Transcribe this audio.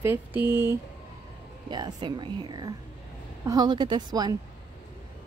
50. Yeah, same right here. Oh, look at this one.